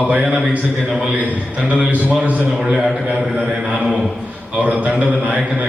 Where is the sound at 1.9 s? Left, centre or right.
Right.